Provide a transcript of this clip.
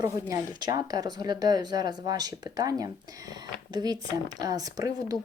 Доброго дня, дівчата. Розглядаю зараз ваші питання. Дивіться, з приводу